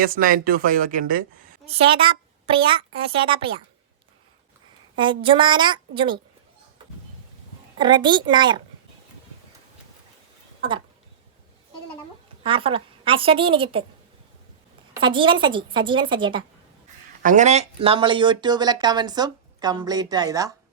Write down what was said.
S925 ഒക്കെ ഉണ്ട്. ശ്വേത പ്രിയ, ശ്വേത പ്രിയ, ജുമാന ജുമി, റതി Nair, R for Aswathy Nijith, Sajeevan Saji, Sajeevan Saji കേട്ടോ. അങ്ങനെ നമ്മൾ യൂട്യൂബിലെ കമന്റ്സും കംപ്ലീറ്റ് ആയതാ.